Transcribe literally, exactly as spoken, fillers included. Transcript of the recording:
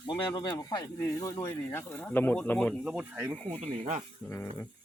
บ่แม่นบ่แม่นบ่ไฟนี่หน่วยหน่วยนี่นะเขาเอิ้นนะ ละมุดละมุด ละมุดไถมันคู่ตัวนี้นะ อืม